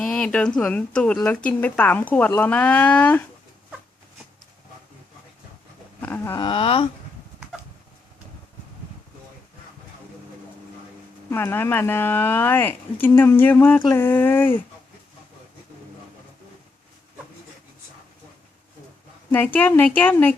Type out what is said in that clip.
นี่เดินสวนตูดแล้วกินไป3 ขวดแล้วนะ อ๋อ หมาน้อยหมาน้อย กินนมเยอะมากเลย ไหนแก้มไหนแก้มไหน